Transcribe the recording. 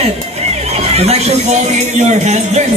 I'd like to call in your handler.